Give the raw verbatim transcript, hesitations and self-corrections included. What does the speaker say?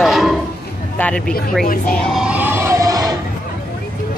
That'd be crazy.